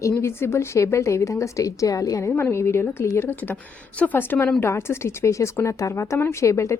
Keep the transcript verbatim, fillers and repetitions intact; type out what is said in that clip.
Invisible shape belt ఏ విధంగా stitch చేయాలి అనేది మనం ఈ వీడియోలో క్లియర్గా చూద్దాం. సో ఫస్ట్ మనం డాట్స్ స్టిచ్ వేసేసుకున్న తర్వాత మనం షేప్ బెల్ట్.